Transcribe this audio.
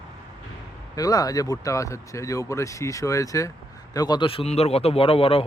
দেখলা, এই যে ভুট্টা গাছ হচ্ছে, এই যে উপরে শীষ হয়েছে, দেখো কত সুন্দর, কত বড় বড়।